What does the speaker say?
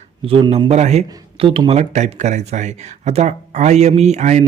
जो नंबर आहे तो तुम्हाला टाईप करायचा आहे. आता IMEI.